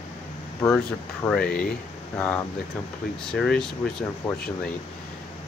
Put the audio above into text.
Birds of Prey, the complete series, which unfortunately